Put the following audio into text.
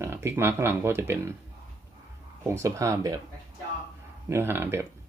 พลิกมาข้างหลังก็จะเป็น โครงสภาพแบบ เนื้อหาแบบ